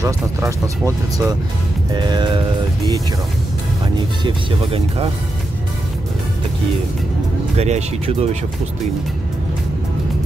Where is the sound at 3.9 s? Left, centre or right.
Right.